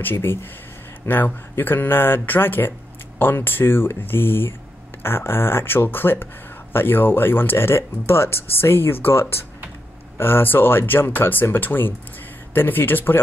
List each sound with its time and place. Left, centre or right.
0.0 s speech: left